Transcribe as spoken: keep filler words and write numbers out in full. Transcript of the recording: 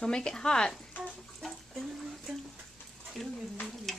Don't make it hot.